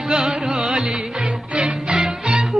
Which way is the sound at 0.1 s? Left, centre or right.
Centre.